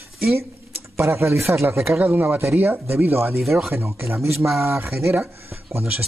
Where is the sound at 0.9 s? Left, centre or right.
Right.